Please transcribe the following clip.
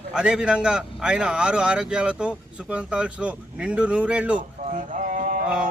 అదేవిధంగా ఆయన ఆరు ఆరోగ్యాలతో సుఖంతాలతో నిండు నూరేళ్లు.